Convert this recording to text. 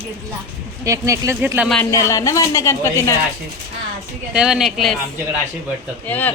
एक नेकलेस घेतला मान्याला ना, मान्य गणपतीना. तेव्हा नेकलेस. आमच्याकडे असे भेटतात. तेव्हा.